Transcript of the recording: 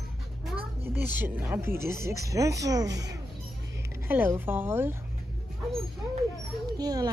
This should not be this expensive. Hello, fall. Yeah.